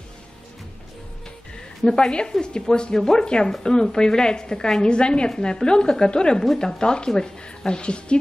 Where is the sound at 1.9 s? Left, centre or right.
Left.